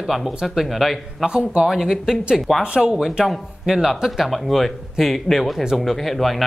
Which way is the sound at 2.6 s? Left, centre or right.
Right.